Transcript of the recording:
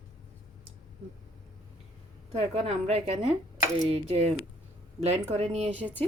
তো এখন আমরা এখানে এই যে ব্লেন্ড করে নিয়ে এসেছি।